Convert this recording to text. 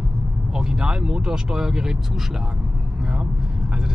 Originalmotorsteuergerät zuschlagen. Ja, also das